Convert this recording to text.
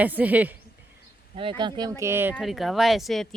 છે. હવે કાંઈક એમ કે થોડીક હવાય છે.